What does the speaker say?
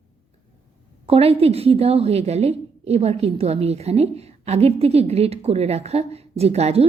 কড়াইতে ঘি দেওয়া হয়ে গেলে এবার কিন্তু আমি এখানে আগের থেকে গ্রেট করে রাখা যে গাজর,